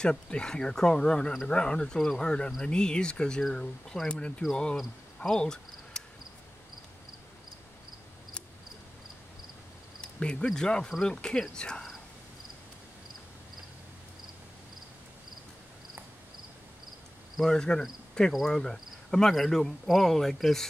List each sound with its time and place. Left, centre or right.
0.0 s speech: centre
5.4 s cricket: centre
10.0 s speech: centre
17.4 s speech: centre